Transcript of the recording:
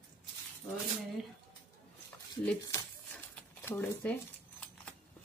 और मेरे लिप्स थोड़े से।